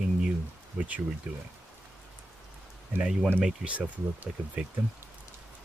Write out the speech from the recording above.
Knew what you were doing. And now you want to make yourself look like a victim?